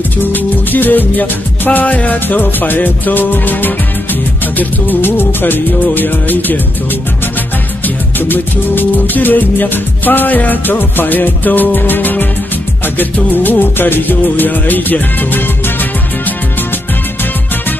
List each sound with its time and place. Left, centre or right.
0.2 s music: left
7.8 s music: left